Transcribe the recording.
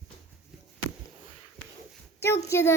Çok.